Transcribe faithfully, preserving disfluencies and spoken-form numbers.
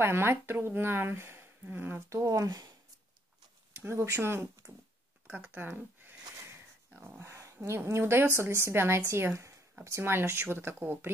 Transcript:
Поймать трудно, то, ну, в общем, как-то не, не удается для себя найти оптимально чего-то такого.